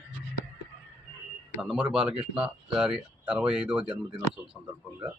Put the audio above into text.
నందమూరి బాలకృష్ణ గారి 65వ జన్మదినోత్సవం సందర్భంగా.